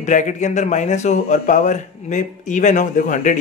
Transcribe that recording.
Bracket के अंदर minus हो और पावर में इवन हो, देखो 100।